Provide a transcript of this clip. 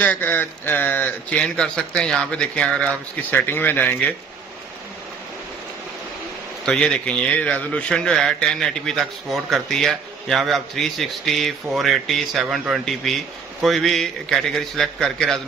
Change कर सकते हैं। यहाँ पे देखें, अगर आप इसकी सेटिंग में जाएंगे तो ये देखें, ये रेजोल्यूशन जो है 1080p तक सपोर्ट करती है। यहाँ पे आप 360, 480, 720p कोई भी कैटेगरी सिलेक्ट करके।